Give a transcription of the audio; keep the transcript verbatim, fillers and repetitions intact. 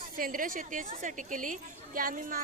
सेंद्रिय शेती याच्यासाठी केली की आम्ही.